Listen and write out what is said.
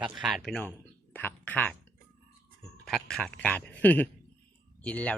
ผักขาดพี่น้อง ผักขาด ผักขาดกาด กินแล้ว